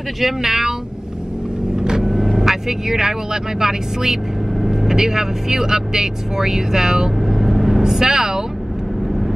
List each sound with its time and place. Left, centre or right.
0.2 s speech: centre
1.8 s speech: centre
7.2 s vehicle: centre
7.8 s speech: centre